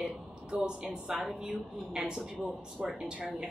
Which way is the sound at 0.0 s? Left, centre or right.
Centre.